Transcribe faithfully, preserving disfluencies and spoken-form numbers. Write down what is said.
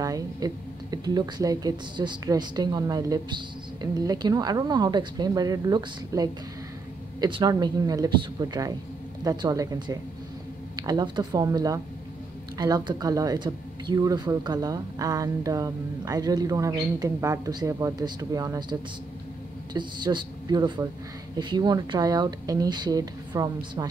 It, it looks like it's just resting on my lips, and like, you know, I don't know how to explain, but it looks like it's not making my lips super dry. That's all I can say. I love the formula. I love the color. It's a beautiful color, and um, I really don't have anything bad to say about this, to be honest. It's, it's just beautiful. If you want to try out any shade from Smash